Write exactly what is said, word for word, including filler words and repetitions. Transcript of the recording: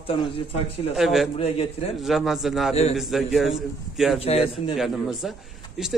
Önce taksiyle sağ Evet. olsun buraya getiren Ramazan abimiz de Evet, gel, geldi hikayesini de yanımıza. İşte.